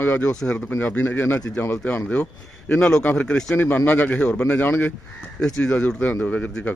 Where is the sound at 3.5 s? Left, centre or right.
Left.